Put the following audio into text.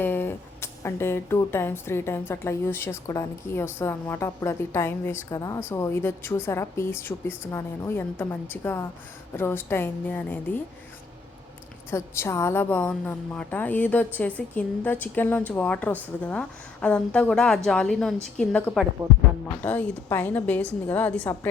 అంటే 2 times 3 times అట్లా use చేసుకోవడానికి వస్తుంది అనమాట. అప్పుడు అది టైం వేస్ట్ కదా. సో ఇది చూసారా, పీస్ చూపిస్తున్నా నేను ఎంత మంచిగా రోస్ట్ అయింది అనేది. సో చాలా బాగుందన్నమాట. ఇది వచ్చేసి కింద చికెన్లోంచి వాటర్ వస్తుంది కదా, అదంతా కూడా ఆ జాలి నుంచి కిందకు పడిపోతుంది అనమాట. ఇది పైన బేస్ ఉంది కదా, అది సపరేట్.